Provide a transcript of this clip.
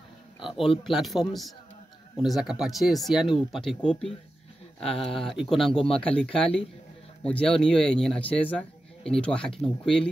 All platforms unaweza kapurchase, yani upate copy. Iko na ngoma kalikali, moja yao ni hiyo yenye inacheza inaitwa Haki na Ukweli.